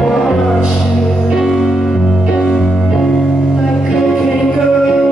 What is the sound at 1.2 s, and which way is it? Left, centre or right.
Music, centre.